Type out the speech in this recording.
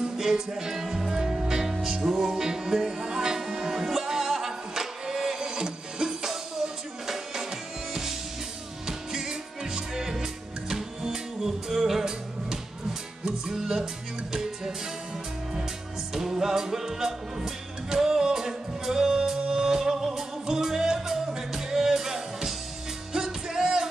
Better. Show me how I can. Support you need. Give me strength to learn to love you better, so our love will grow and grow forever and ever. Tell